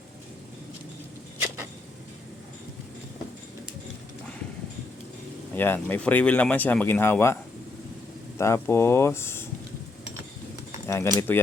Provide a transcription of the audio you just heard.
Ayan, may free will naman siya, maginhawa. Tapos, ayan, ganito yan.